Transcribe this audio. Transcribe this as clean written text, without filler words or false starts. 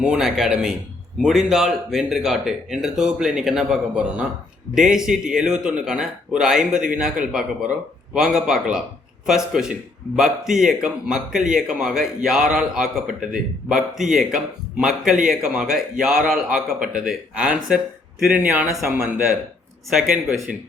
Moon academy. முடிந்தால் வென்று காட்டு என்ற தொகுப்பில் இன்னைக்கு என்ன பார்க்க போறோம்னா, டே ஷீட் 71க்கான ஒரு 50 வினாக்கள் பார்க்க போகிறோம். வாங்க பார்க்கலாம். ஃபர்ஸ்ட் கொஸ்டின், பக்தி இயக்கம் மக்கள் இயக்கமாக யாரால் ஆக்கப்பட்டது? பக்தி இயக்கம் மக்கள் இயக்கமாக யாரால் ஆக்கப்பட்டது? Answer Thirugnana Sambandar. Second question,